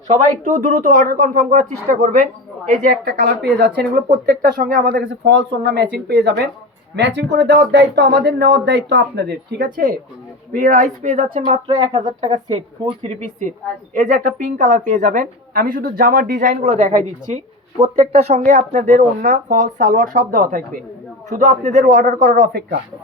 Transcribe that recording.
সবাই একটু দ্রুত অর্ডার কনফার্ম করার চেষ্টা করবেন। এই যে একটা কালার পেয়ে যাচ্ছেন, এগুলো প্রত্যেকটার সঙ্গে আমাদের কাছে ফলস ওড়না ম্যাচিং পেয়ে যাবেন। ম্যাচিং করে দেওয়ার দায়িত্ব আমাদের, নেওয়ার দায়িত্ব আপনাদের, ঠিক আছে? প্রাইস পেয়ে যাচ্ছেন মাত্র 1000 টাকা set, full three piece set. এই যে একটা পিঙ্ক কালার পেয়ে যাবেন। আমি শুধু জামার ডিজাইনগুলো দেখাই দিচ্ছি। প্রত্যেকটার সঙ্গে আপনাদের ওড়না, ফলস, সালোয়ার সব দেওয়া থাকবে, শুধু আপনাদের অর্ডার করার অপেক্ষা।